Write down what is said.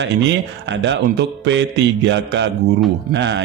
Ini ada untuk P3K guru. Nah,